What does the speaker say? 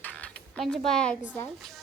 Bence bayağı güzel.